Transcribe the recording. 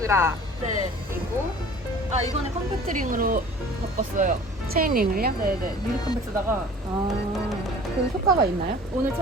브라 네. 그리고 아, 이번에 컴팩트링으로 바꿨어요. 체인링을요? 네네. 미르컴팩 쓰다가 아, 그 효과가 있나요? 오늘.